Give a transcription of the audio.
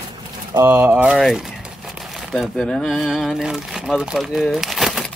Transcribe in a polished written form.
All right. Dun, dun, dun, dun, motherfucker.